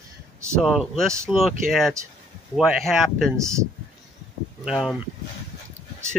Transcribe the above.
So let's look at what happens to